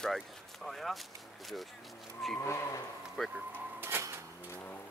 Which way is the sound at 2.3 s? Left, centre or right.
Left.